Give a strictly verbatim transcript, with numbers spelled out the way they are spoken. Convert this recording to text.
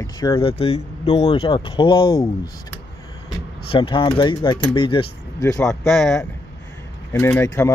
Make sure that the doors are closed. Sometimes they, they can be just, just like that, and then they come up.